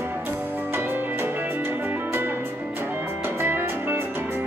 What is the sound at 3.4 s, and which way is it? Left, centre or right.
Music, right.